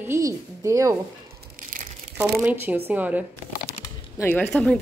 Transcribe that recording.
Aí deu... Só um momentinho, senhora. Não, e olha o tamanho.